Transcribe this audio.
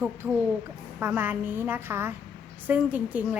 ถูกๆประมาณนี้นะคะ ซึ่งจริงๆ